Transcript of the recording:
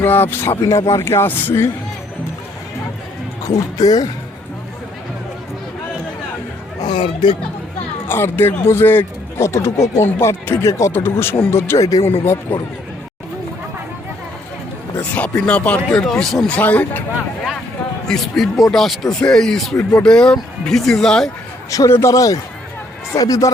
আমরা সাফিনা পার্কে আসছি ঘুরতে, আর দেখবো যে কতটুকু কোন পার্ক থেকে কতটুকু সৌন্দর্য, এটাই অনুভব করব। সাফিনা পার্কের পিছন side speed boat আসতেছে, এই স্পিড বোটে ভিজে যায়, সরে দাঁড়ায়, চাবি দাঁড়ায়।